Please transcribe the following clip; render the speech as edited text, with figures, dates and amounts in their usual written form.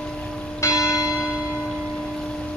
(no speech)